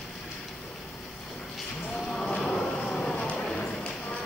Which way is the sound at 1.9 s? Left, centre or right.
Centre.